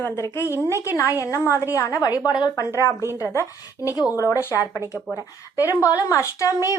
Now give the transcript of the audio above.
வந்திருக்கு. இன்னைக்கு நான் என்ன மாதிரியான வழிபாடுகள் பண்ணுறேன் அப்படின்றத இன்னைக்கு உங்களோட ஷேர் பண்ணிக்க போகிறேன். பெரும்பாலும் அஷ்டமி